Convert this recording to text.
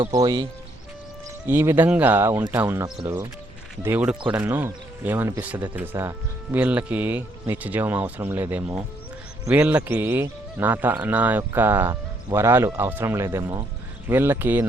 పోయి ఈ విధంగా ఉంటా ఉన్నప్పుడు దేవుడికి కూడాను ఏమనిపిస్తుందో తెలుసా? వీళ్ళకి నిత్యజీవం అవసరం లేదేమో, వీళ్ళకి నా యొక్క వరాలు అవసరం లేదేమో, వీళ్ళకి.